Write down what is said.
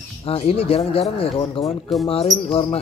Nah, ini jarang-jarang ya kawan-kawan. Kemarin warna